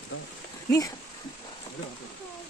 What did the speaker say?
നീ.